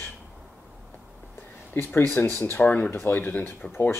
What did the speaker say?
These precincts in turn were divided into proportional.